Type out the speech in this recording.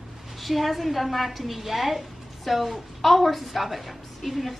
She hasn't done that to me yet, so all horses stop at jumps, even if